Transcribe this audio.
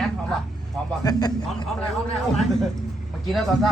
หอมบ่ หอมบ่ หอม หอมอะไร หอมอะไร หอมอะไร มากินแล้วตอนเช้า